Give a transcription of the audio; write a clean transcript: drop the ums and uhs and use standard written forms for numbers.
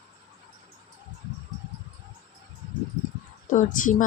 তো ঝিমা।